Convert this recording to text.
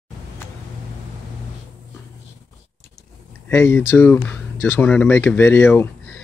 Hey YouTube, just wanted to make a video.